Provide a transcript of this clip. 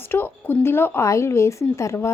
First కుందిలో oil వేసిన తర్వాత.